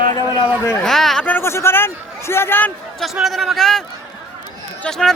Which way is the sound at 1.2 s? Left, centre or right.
Left.